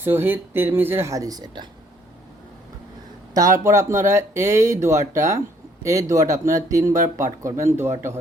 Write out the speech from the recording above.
সহিহ তিরমিজির হাদিস এটা। তারপর আপনারা এই দোয়াটা আপনারা তিনবার পাঠ করবেন। দোয়াটা।